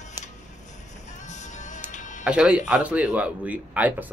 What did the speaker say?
Actually, honestly, what we I personally.